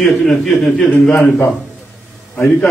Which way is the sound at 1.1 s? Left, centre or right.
Centre.